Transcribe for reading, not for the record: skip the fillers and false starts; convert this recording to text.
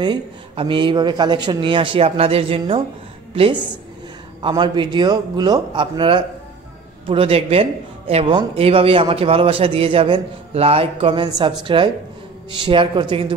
আমি এইভাবে কালেকশন নিয়ে আসি আপনাদের জন্য। প্লিজ আমার ভিডিওগুলো আপনারা পুরো দেখবেন এবং এইভাবেই আমাকে ভালোবাসা দিয়ে যাবেন। Like, comment, subscribe, share করতে কিন্তু।